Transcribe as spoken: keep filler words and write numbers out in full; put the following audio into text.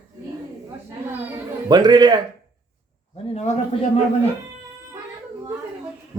ಬನ್ರಿ ಇಲ್ಲಿ. ಬನ್ನಿ, ನವಗ್ರಹ ಪೂಜೆ ಮಾಡಿ ಬನ್ನಿ.